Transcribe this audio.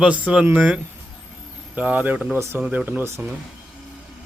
Bus വന്ന്, ദേവട്ടന്റെ bus വന്ന്, ദേവട്ടന്റെ bus വന്ന്.